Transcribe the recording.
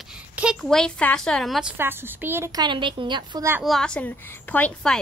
Kick way faster at a much faster speed, kind of making up for that loss in 0.5